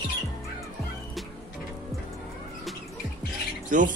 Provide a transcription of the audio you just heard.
شوف.